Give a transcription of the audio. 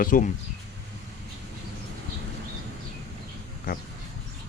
ซุ่ม ครับ